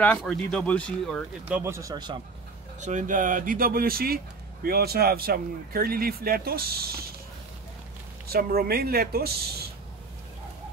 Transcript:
Raft or DWC, or it doubles as our sump. So in the DWC, we also have some curly leaf lettuce, some romaine lettuce,